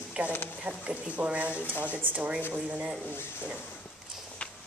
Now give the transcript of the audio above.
Got to have good people around you, tell a good story and believe in it, and you know.